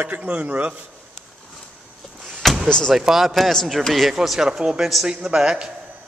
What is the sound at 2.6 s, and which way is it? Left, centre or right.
Speech, centre.